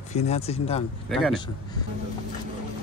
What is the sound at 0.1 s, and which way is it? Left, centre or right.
Speech, centre.